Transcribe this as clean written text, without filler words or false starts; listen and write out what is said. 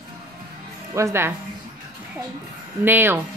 What's that? Nail.